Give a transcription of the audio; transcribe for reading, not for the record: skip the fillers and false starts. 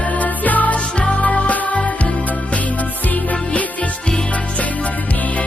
Gözyaşların dinsin yetiştik çünkü.